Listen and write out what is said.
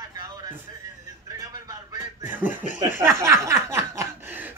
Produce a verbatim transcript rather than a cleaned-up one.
Ahora, entrégame el marbete.